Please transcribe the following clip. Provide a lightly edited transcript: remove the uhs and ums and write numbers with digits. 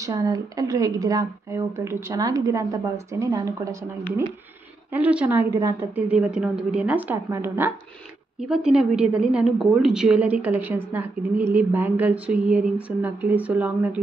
Channel. ಎಲ್ಲರೂ ಹೇಗಿದ್ದೀರಾ? I hope ಎಲ್ಲರೂ ಚೆನ್ನಾಗಿದ್ದೀರಾ ಅಂತ ಭಾವಿಸ್ತೀನಿ. ನಾನು ಕೂಡ ಚೆನ್ನಾಗಿದ್ದೀನಿ. ಎಲ್ಲರೂ ಚೆನ್ನಾಗಿದ್ದೀರಾ ಅಂತ ತಿಳಿದು ಇವತ್ತಿನ ಒಂದು ವಿಡಿಯೋನ ಸ್ಟಾರ್ಟ್ ಮಾಡೋಣ. ಇವತ್ತಿನ ವಿಡಿಯೋದಲ್ಲಿ ನಾನು ಗೋಲ್ಡ್ ಜ್ಯುವೆಲರಿ ಕಲೆಕ್ಷನ್ಸ್ನ ಹಾಕಿದ್ದೀನಿ. ಇಲ್ಲಿ bangles, earrings, necklace, long necklace.